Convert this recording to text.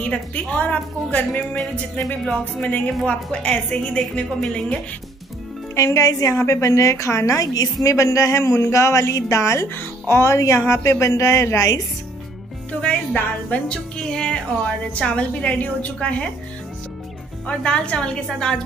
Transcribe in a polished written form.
रखती। और आपको गर्मी में मेरे जितने भी ब्लॉग्स मिलेंगे वो आपको ऐसे ही देखने को मिलेंगे। एंड गाइज यहाँ पे बन रहा है खाना, इसमें बन रहा है मुनगा वाली दाल और यहाँ पे बन रहा है राइस। तो गाइज दाल बन चुकी है और चावल भी रेडी हो चुका है। और दाल चावल के साथ आज